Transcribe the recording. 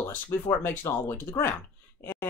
before it makes it all the way to the ground.